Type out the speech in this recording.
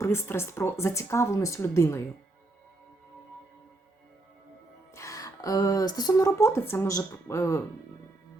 пристрасть, про зацікавленість людиною. Стосовно роботи, це може.